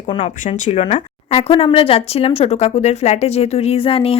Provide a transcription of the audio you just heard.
কোনো অপশন ছিল না। এখন আমরা যাচ্ছিলাম ছোট কাকুদের ফ্ল্যাটে, যেহেতু রিজা, নেহা।